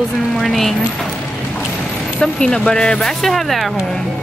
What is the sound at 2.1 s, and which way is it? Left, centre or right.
Speech, centre.